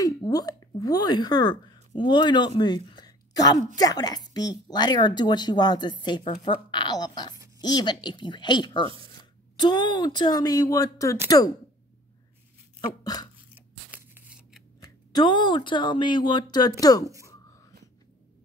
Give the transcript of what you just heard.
What? Why her? Why not me? Calm down, SB. Letting her do what she wants is safer for all of us, even if you hate her. Don't tell me what to do. Oh. Don't tell me what to do.